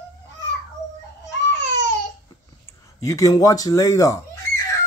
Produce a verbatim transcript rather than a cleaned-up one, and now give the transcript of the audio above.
You can watch later.